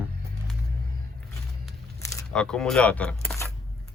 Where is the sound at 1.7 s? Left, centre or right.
Centre.